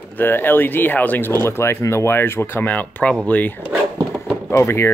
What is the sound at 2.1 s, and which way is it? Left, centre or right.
Speech, left.